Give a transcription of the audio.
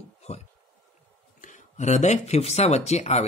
હોય. હૃદય ફેફસા વચ્ચે આવેલ.